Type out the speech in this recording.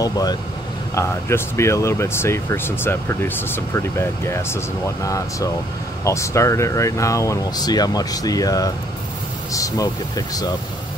But just to be a little bit safer, since that produces some pretty bad gases and whatnot. So I'll start it right now and we'll see how much the smoke it picks up.